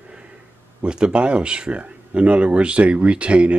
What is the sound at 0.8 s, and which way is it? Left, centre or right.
Speech, right.